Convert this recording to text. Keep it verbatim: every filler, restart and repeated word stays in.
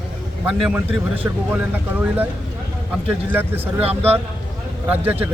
माननीय मंत्री भरतशेठ गोगावले यांना कळवलेलं आहे. आमच्या जिल्ह्यातले सर्व आमदार, राज्याचे.